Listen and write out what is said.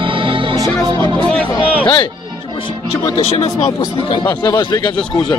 Še nas malo poslikali. Kaj? Če boste še nas malo poslikali. A, se vas slikam že skozi.